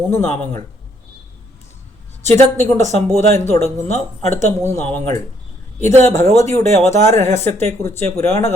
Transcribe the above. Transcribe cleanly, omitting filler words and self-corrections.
3 നാമങ്ങൾ. ചിദഗ്നികുണ്ഡ സംഭൂത എന്ന് തുടങ്ങുന്ന അടുത്ത 3 നാമങ്ങൾ. ഇത് ഭഗവതിയുടെ അവതാര രഹസ്യത്തെക്കുറിച്ച് പുരാണ